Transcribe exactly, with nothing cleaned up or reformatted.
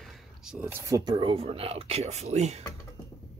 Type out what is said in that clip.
So let's flip her over now carefully.